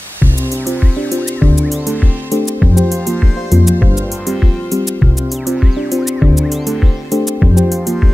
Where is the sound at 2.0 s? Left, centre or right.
Right.